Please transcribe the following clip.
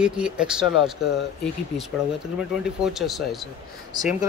एक ही extra large का एक ही पीस पड़ा हुआ है, तकरीबन 24 चेस्ट साइज है। सेम।